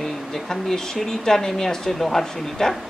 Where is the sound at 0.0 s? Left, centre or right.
Centre.